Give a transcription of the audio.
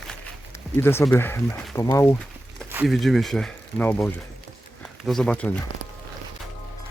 Idę sobie pomału i widzimy się na obozie. Do zobaczenia.